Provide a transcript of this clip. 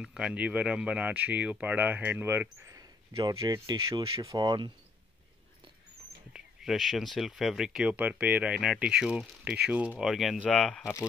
Kanjeevaram, Banarasi, Uppada handwork, georgette, tissue, chiffon, Russian silk fabric के ऊपर पे, Raina tissue, tissue, organza, Hapur.